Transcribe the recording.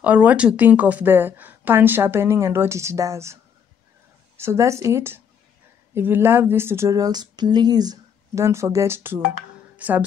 Or what you think of the pansharpening and what it does. So that's it. If you love these tutorials, please don't forget to subscribe.